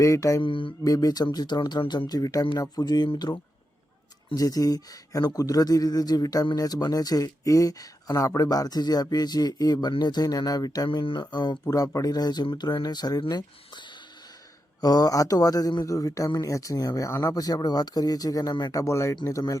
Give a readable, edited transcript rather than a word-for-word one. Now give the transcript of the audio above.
બે ટાઈમ બે બે ચમચી, ત્રણ ત્રણ ચમચી વિટામિન આપવું જોઈએ મિત્રો, જેથી એનું કુદરતી રીતે જે વિટામિન એચ બને છે એ અને આપણે બહારથી જે આપીએ છીએ એ બંને થઈને એના વિટામિન પૂરા પડી રહે છે મિત્રો એને શરીરને. આ તો વાત હતી મિત્રો વિટામિન એચની. હવે આના પછી આપણે વાત કરીએ છીએ કે એના મેટાબોલાઇટની. તો.